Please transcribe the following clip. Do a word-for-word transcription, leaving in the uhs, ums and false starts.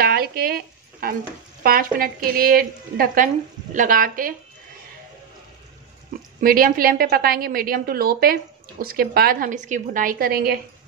डाल के हम पाँच मिनट के लिए ढक्कन लगा के मीडियम फ्लेम पे पकाएंगे, medium to low पे। उसके बाद हम इसकी भुनाई करेंगे।